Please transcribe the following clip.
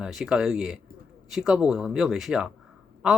시가 여기. 시가 보고 몇 시야?